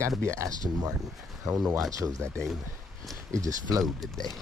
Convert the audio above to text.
Got to be an Aston Martin. I don't know why I chose that name. It just flowed today.